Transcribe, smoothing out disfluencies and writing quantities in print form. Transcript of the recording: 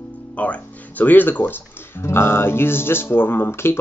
Alright, so here's the chords. Uses just four of them.